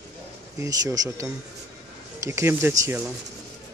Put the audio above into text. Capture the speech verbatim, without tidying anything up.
И еще что там. И крем для тела.